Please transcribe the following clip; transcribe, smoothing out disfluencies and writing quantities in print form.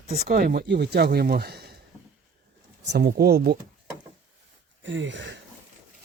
Тискаємо і витягуємо саму колбу. Ех.